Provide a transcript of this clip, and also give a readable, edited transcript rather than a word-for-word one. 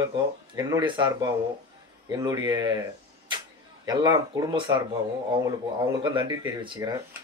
என்னுடைய சார்பாகவும் என்னுடைய எல்லா குடும்ப சார்பாகவும் அவங்களுக்கும் நன்றி தெரிவிச்சுக்கிறேன்.